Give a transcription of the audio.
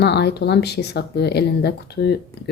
Ait olan bir şey saklıyor elinde. Kutuyu.